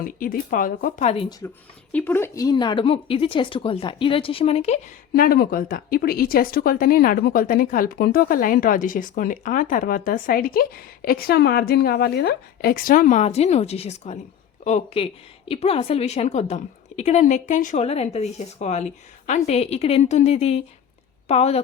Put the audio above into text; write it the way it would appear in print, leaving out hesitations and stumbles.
ఇది పావుతక్కువ 10 ఇంచులు. ఇప్పుడు ఈ నడుము, ఇది చెస్ట్ కొలత, ఇది వచ్చేసి మనకి నడుము కొలత. ఇప్పుడు ఈ చెస్ట్ కొలతని నడుము కొలతని కలుపుకుంటూ ఒక లైన్ డ్రా చేసేసుకోండి. ఆ తర్వాత సైడ్కి ఎక్స్ట్రా మార్జిన్ కావాలి కదా, extra margin note చేసేసుకోవాలి. ఓకే, ఇప్పుడు అసలు విషయానికి వద్దాం. ఇక్కడ neck and shoulder ఎంత తీసేసుకోవాలి అంటే ఇక్కడ ఎంత ఉంది, ఇది పావు.